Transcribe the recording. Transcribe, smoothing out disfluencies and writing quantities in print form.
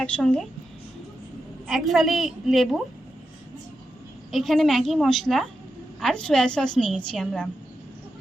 একসঙ্গে এক ফালি লেবু, এখানে ম্যাগি মশলা আর সয়া সস নিয়েছি আমরা।